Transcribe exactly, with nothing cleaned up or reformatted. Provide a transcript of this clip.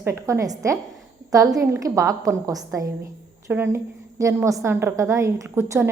పెట్టుకొని వేస్తే తలదిండ్లకి బాగా పనికొస్తాయి ఇవి. చూడండి, జన్మ వస్తూ ఉంటారు కదా, ఇట్లా కూర్చొని.